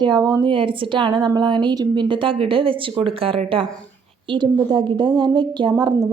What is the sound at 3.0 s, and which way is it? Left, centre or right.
Speech, right.